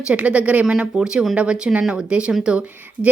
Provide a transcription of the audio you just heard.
చెట్ల దగ్గర ఏమైనా పూడ్చి ఉండవచ్చునన్న ఉద్దేశంతో.